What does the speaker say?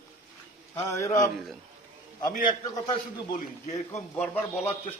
হ্যাঁ, এরা আমি একটা কথা শুধু বলি যে এরকম বারবার বলার চেষ্টা।